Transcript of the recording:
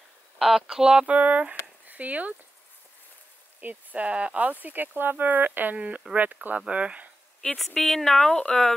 A clover field. It's Alsike clover and red clover. It's been now